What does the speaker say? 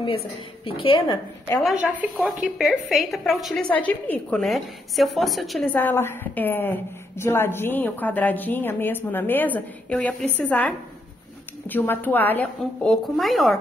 Mesa pequena, ela já ficou aqui perfeita para utilizar de bico, né? Se eu fosse utilizar ela de ladinho, quadradinha mesmo na mesa, eu ia precisar de uma toalha um pouco maior.